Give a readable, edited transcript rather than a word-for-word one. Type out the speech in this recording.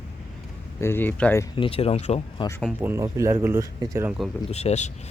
এই প্রায় নিচের অংশ সম্পূর্ণ পিলারগুলোর নিচের অংশ কিন্তু শেষ।